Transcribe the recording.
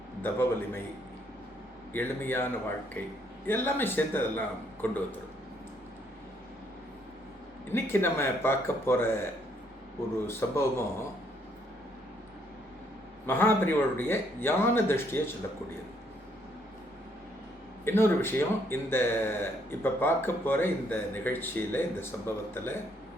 தவ வலிமை, எளிமையான வாழ்க்கை எல்லாமே சேர்த்து அதெல்லாம் கொண்டு வந்துடும். இன்னைக்கு நம்ம பார்க்க போகிற ஒரு சம்பவமும் மகாபெரிவாளுடைய ஞான திருஷ்டியை சொல்லக்கூடியது. இன்னொரு விஷயம், இந்த இப்போ பார்க்க போகிற இந்த நிகழ்ச்சியில், இந்த சம்பவத்தில்.